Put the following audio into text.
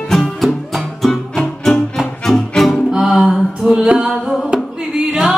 A tu lado vivirá.